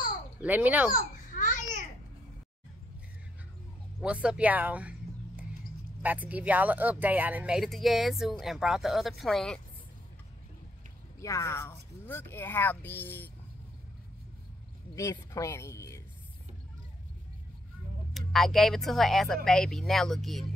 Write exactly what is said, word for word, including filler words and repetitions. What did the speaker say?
Let me know. What's up, y'all? About to give y'all an update. I done made it to Yazoo and brought the other plants. Y'all, look at how big this plant is. I gave it to her as a baby. Now look at it.